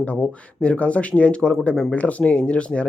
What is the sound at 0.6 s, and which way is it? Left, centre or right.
Speech, left.